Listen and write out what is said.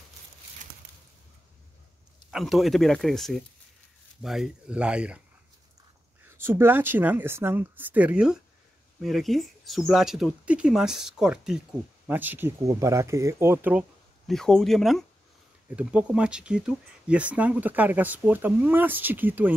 Anto e ta bira krese bai laira. Su blachinan, esnan steril, mira aki, su blachi ta un tiki mas kòrtiku, mas chikitu kompará ku e otro Lygodiumnan. E ta un poko mas chikitu i esnan ku ta karga spor ta mas chikitu ainda.